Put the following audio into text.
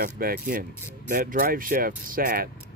Back in. That drive shaft sat.